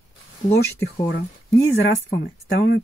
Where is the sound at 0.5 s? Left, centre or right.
Left.